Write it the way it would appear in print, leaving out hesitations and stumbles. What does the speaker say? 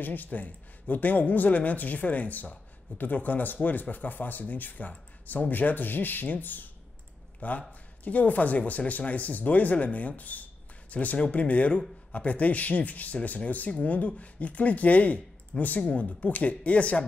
A gente tem. Eu tenho alguns elementos diferentes, ó. Eu estou trocando as cores para ficar fácil de identificar. São objetos distintos, tá? O que que eu vou fazer? Eu vou selecionar esses dois elementos. Selecionei o primeiro, apertei Shift, selecionei o segundo e cliquei no segundo. Por quê? Esse